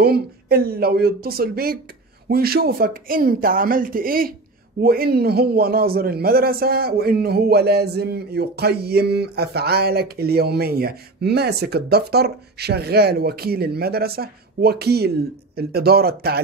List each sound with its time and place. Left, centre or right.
0.0 s a man's voice: right